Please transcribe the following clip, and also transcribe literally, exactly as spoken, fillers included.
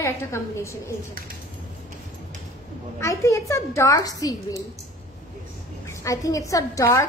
একটা combination এই যে। I think it's a dark sea green. I think it's a dark.